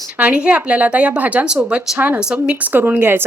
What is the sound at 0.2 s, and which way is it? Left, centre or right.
Speech, centre.